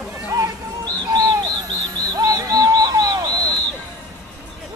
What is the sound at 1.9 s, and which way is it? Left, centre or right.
Bird, right.